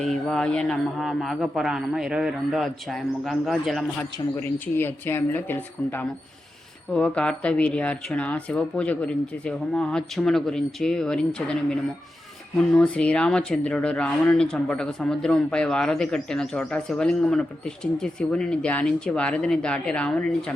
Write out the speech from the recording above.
శైవాయ నమః. మాఘపురాణము 22వ అధ్యాయము. గంగా జల మహత్యము గురించి ఈ అధ్యాయంలో తెలుసుకుంటాము. ఓ కార్తవీర్యార్జున, శివపూజ గురించి, శివమహత్యముల గురించి వివరించదను వినుము. మున్ను శ్రీరామచంద్రుడు రావణుని చంపుటకు సముద్రంపై వారధి కట్టిన చోట శివలింగమును ప్రతిష్ఠించి శివునిని ధ్యానించి వారధిని దాటి రావణుని.